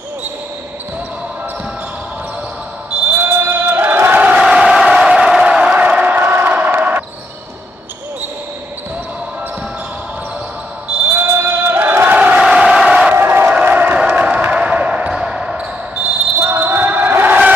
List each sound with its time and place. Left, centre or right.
3.2 s a sound: right
4.1 s crowd: right
4.4 s crowd: centre; by 7.1 s right
11.1 s a sound: right
12.1 s crowd: right
12.4 s crowd: centre
13.1 s crowd: right
13.5 s crowd: right
14.5 s basketball bounce: right
16.3 s basketball bounce: right